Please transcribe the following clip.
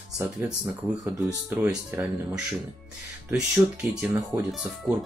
соответственно, к выходу из строя стиральной машины. То есть щетки эти находятся в корпусе.